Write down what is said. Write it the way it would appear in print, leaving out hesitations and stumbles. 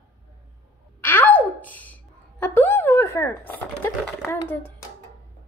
Ouch! A boo-boo hurts.